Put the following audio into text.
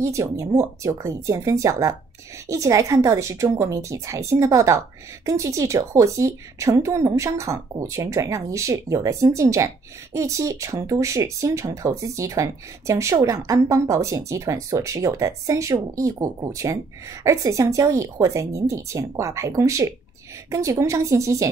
19年末就可以见分晓了。一起来看到的是中国媒体财新的报道。根据记者获悉，成都农商行股权转让一事有了新进展，预期成都市兴城投资集团将受让安邦保险集团所持有的35亿股股权，而此项交易或在年底前挂牌公示。根据工商信息显。